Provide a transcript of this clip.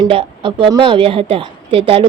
આપવામાં આવ્યા હતા. તે તાલુકા.